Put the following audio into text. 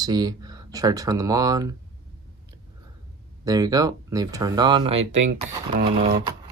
See, try to turn them on. There you go. They've turned on, I think. I don't know.